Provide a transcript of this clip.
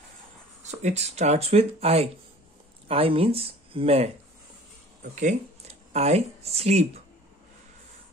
So it starts with I. I means main. Okay. I sleep.